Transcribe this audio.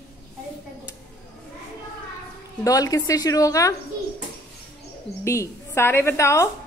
Doll किससे शुरू होगा? डी। सारे बताओ।